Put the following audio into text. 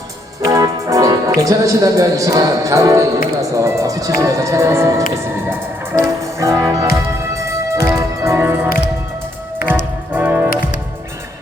네, 괜찮으시다면 이 시간 다 함께 일어나서 박수 치시면서 찬양했으면 좋겠습니다.